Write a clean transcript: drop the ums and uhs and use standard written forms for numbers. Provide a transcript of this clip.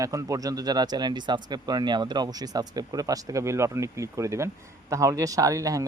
এখন পর্যন্ত যারা চ্যানেলটি সাবস্ক্রাইব করেননি আমাদের, অবশ্যই সাবস্ক্রাইব করে পাশে থেকে বেল বাটনটি ক্লিক করে দেবেন, তাহলে যে শাড়ি লেহেঙ্গা।